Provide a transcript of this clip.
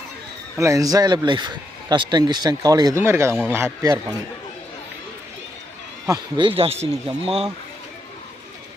நல்லா enjoyable life. கஷ்டம் கிஷ்டம் கவலை எதுவுமே இருக்காது அவங்களுக்கு, ஹாப்பியாக இருப்பாங்க. வெயில் ஜாஸ்தி இன்றைக்கி அம்மா.